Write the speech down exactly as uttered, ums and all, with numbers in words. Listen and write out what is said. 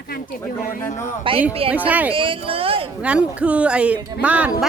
การเจ็บอยู่ไหม ไปเปลี่ยน ไม่ใช่ กางเกงเลย งั้นคือไอ้บ้าน